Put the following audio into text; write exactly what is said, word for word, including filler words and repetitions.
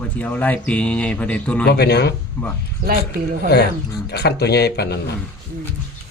ว่าสิเอาไล่ปีใหญ่ๆพอได้ตัวน้อย บ่เป็นหยัง บ่ ไล่ปีหลวงพ่ เออ งาม ขั้นตัวใหญ่ปานนั้นน่ะ อืม